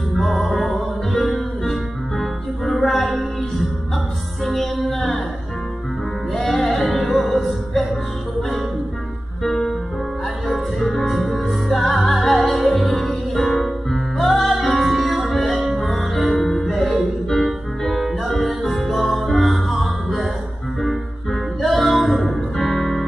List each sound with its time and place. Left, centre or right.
0.2 s music: centre
4.5 s music: centre
6.3 s music: centre
9.4 s keyboard: centre
10.5 s music: centre